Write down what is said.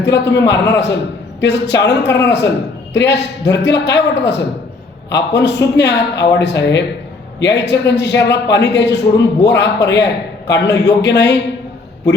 धरतीला तुम्ही मारणार असेल, त्याचं चाळण करणार असेल, तर या धरतीला काय वाटत असेल? आपण सुज्ञ आहात आवाडे साहेब. या इचलकरंजी शहराला पाणी द्यायचे सोडून बोर हा पर्याय काढणं योग्य नाही.